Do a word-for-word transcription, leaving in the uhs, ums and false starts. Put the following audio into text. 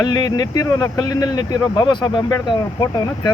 ಅಲ್ಲಿ ನೆಟ್ಟಿರುವ, ಕಲ್ಲಿನಲ್ಲಿ ನೆಟ್ಟಿರುವ ಬಾಬಾ ಸಾಹೇಬ್ ಅಂಬೇಡ್ಕರ್ ಅವರ ಫೋಟೋವನ್ನು.